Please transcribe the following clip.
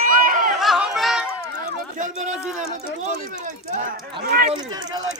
খেলবে না, আমরা তো বলি। আমি বলি। খেলা।